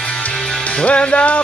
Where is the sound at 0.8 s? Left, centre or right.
Left.